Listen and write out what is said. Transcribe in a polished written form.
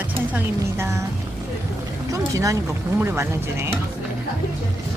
찬성입니다. 좀 지나니까 국물이 많아지네.